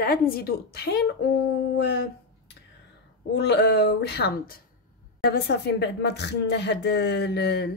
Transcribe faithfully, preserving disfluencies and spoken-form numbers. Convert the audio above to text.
عاد نزيدو الطحين و والحامض. دابا صافي من بعد ما دخلنا هاد.